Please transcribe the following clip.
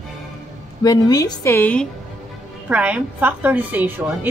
When we say prime factorization,